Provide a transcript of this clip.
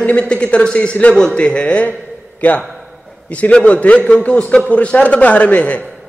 निमित्त की तरफ से इसलिए बोलते हैं, क्या इसलिए बोलते हैं? क्योंकि उसका पुरुषार्थ बाहर में है।